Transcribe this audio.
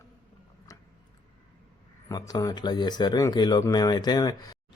మొత్తం ఇట్లా చేశారు. ఇంక ఈ లోపు మేమైతే.